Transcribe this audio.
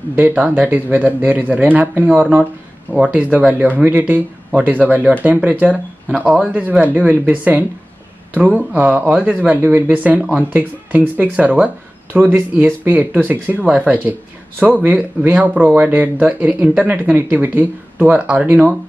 Data, that is whether there is a rain happening or not, what is the value of humidity, what is the value of temperature, and all this value will be sent through all this value will be sent on ThingSpeak server through this ESP8266 Wi-Fi chip. So we have provided the internet connectivity to our Arduino.